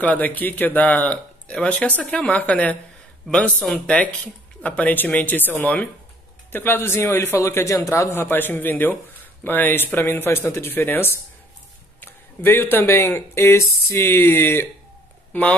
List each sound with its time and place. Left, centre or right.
0.0 s speech: left
3.8 s a man's voice: left
13.8 s speech: left